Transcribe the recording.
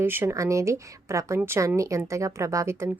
అనేది ప్రపంచాన్ని ఎంతగా ప్రభావితం.